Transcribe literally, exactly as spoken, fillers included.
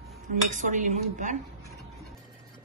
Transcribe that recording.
Mix করে লিমু একবার।